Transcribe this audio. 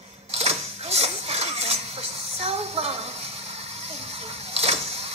I was stuck in there for so long. Thank you.